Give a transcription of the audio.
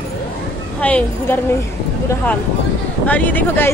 हाय गर्मी, बुरा हाल। और ये देखो गाइस।